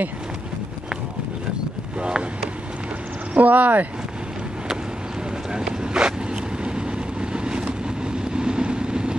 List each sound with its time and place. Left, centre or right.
2.0 s speech: right
3.3 s speech: right
5.5 s vehicle: right